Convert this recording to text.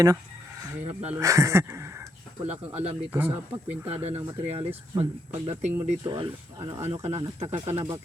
Ano? Mahirap lalo na kung wala kang alam dito sa pagpintada ng materyales. Pagdating mo dito, ano ka na, nagtaka ka na bakit.